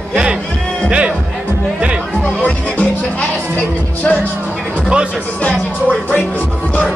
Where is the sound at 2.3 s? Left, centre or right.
Left.